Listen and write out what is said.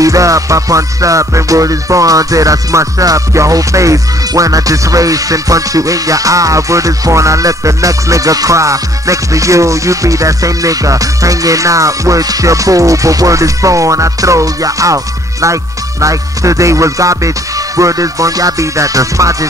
Up, I punched up, and word is born, did I smush up your whole face when I just race and punch you in your eye? Word is born, I let the next nigga cry. Next to you, you be that same nigga hanging out with your boo, but word is born, I throw you out like today was garbage. Word is born, y'all be that the smudges.